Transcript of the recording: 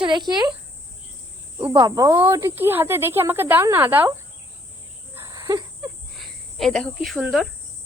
দেখি, ও বাবা, ওটা কি হাতে দেখি, আমাকে দাও না, দাও। এই দেখো কি সুন্দর।